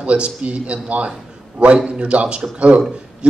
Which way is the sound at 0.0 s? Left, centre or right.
Right.